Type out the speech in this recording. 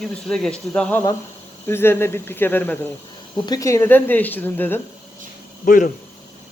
Gibi bir süre geçti. Daha halen üzerine bir pike vermediler. Bu pikeyi neden değiştirdin dedim. Buyurun.